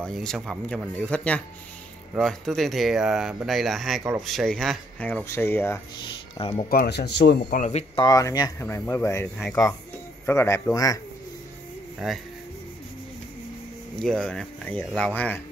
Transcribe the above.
Những sản phẩm cho mình yêu thích nha. Rồi, trước tiên thì bên đây là hai con lục xì ha, hai con lục xì, một con là Sansui, một con là Victor anh em nha. Hôm nay mới về được hai con, rất là đẹp luôn ha. Đây. Giờ nè, nãy giờ lâu ha.